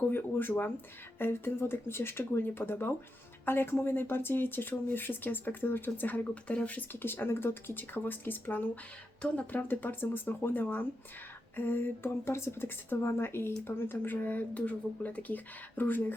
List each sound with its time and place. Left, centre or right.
0.1 s speech: left
6.9 s speech: left